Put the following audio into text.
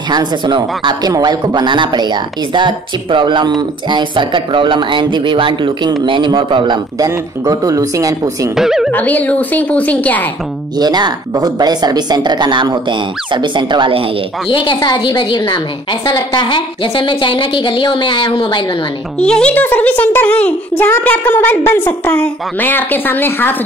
ध्यान से सुनो, आपके मोबाइल को बनाना पड़ेगा। Is the chip problem, circuit problem and we want looking many more problem, then go to losing and pushing. अब ये लूसिंग पूसिंग क्या है? ये ना बहुत बड़े सर्विस सेंटर का नाम होते हैं, सर्विस सेंटर वाले हैं ये। ये कैसा अजीब अजीब नाम है, ऐसा लगता है जैसे मैं चाइना की गलियों में आया हूँ मोबाइल बनवाने। यही तो सर्विस सेंटर है जहाँ पे आपका मोबाइल बन सकता है। मैं आपके सामने हाथ